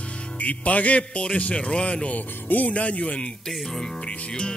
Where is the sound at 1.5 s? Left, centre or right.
Left.